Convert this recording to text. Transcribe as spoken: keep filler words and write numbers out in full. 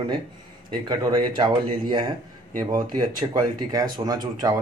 ने एक कटोरा ये चावल ले लिया है। ये बहुत ही अच्छे क्वालिटी का है, सोनाचूर चावल।